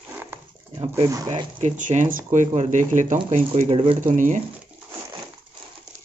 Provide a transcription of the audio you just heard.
यहाँ पे बैक के चेन्स को एक बार देख लेता हूँ, कहीं कोई गड़बड़ तो नहीं है।